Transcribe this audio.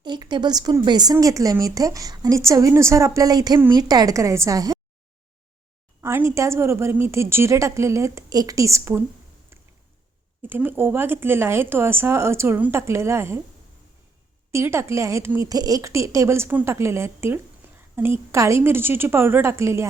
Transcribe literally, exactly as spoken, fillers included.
एक टेबलस्पून बेसन घेतलं आहे मी इथे आणि चवीनुसार आपल्याला इथे मीठ ॲड करायचं आहे. आणि त्याचबरोबर मी इथे जिरे टाकलेले आहेत एक टीस्पून. इथे मी ओवा घेतलेला आहे, तो असा चोळून टाकलेला आहे. तीळ टाकले आहेत मी इथे एक टी टेबलस्पून टाकलेले आहेत तीळ आणि काळी मिरचीची पावडर टाकलेली आहे.